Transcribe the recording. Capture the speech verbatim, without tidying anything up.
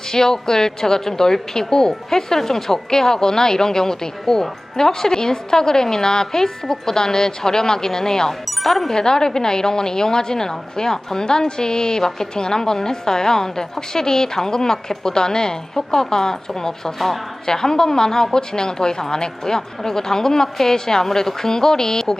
지역을 제가 좀 넓히고 횟수를 좀 적게 하거나 이런 경우도 있고, 근데 확실히 인스타그램이나 페이스북보다는 저렴하기는 해요. 다른 배달앱이나 이런 거는 이용하지는 않고요. 전단지 마케팅은 한 번 했어요. 근데 확실히 당근마켓보다는 효과가 조금 없어서 이제 한 번만 하고 진행은 더 이상 안 했고요. 그리고 당근마켓이 아무래도 근거리 고객